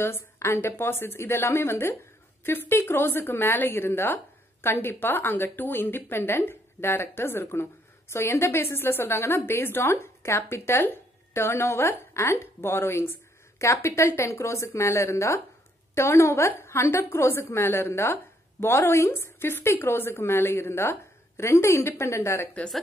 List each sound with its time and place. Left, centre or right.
0.0 s a woman's voice: left